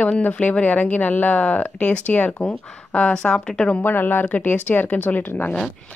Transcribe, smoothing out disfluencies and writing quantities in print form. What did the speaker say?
வந்து இந்த ஃப்ளேவர் இறங்கி நல்லா டேஸ்டியாக இருக்கும். சாப்பிட்டுட்டு ரொம்ப நல்லா இருக்குது, டேஸ்டியாக இருக்குதுன்னு சொல்லிட்டு இருந்தாங்க.